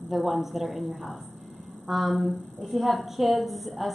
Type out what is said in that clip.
the ones that are in your house. If you have kids,